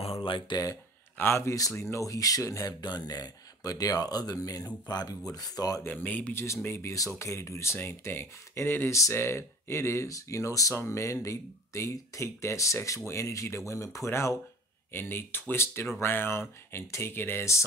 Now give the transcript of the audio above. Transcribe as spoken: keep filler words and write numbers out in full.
Her like that. Obviously, no, he shouldn't have done that. But there are other men who probably would have thought that maybe, just maybe, it's okay to do the same thing. And it is sad. It is. You know, some men, they, they take that sexual energy that women put out and they twist it around and take it as